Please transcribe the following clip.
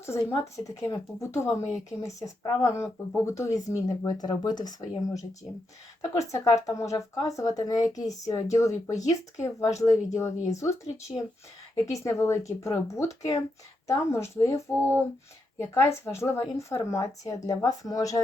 Займатися такими побутовими якимись справами, побутові зміни будете робити в своєму житті. Також ця карта може вказувати на якісь ділові поїздки, важливі ділові зустрічі, якісь невеликі прибутки та, можливо, якась важлива інформація для вас може.